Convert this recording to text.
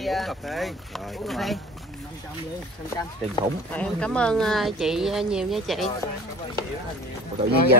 Cà phê. Rồi, uống cà phê. 500 luôn. 500. Tiền khủng. Em cảm ơn chị nhiều nha chị. Tự nhiên.